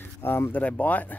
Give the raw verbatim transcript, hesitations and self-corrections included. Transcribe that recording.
um, that I bought.